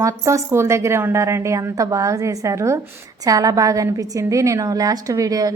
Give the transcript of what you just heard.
మొత్తం స్కూల్ దగ్గరే ఉండారండి. అంత బాగా చేశారు, చాలా బాగా అనిపించింది. నేను లాస్ట్ వీడియో.